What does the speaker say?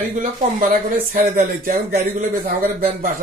গাড়িগুলো কম ভাড়া করে ছেড়ে দেওয়া হচ্ছে। এখন গাড়িগুলো বেশ আমাদের ব্যান বাসা।